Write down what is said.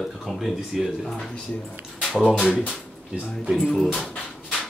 Complaint this year, is it? This year. How long already? It's painful.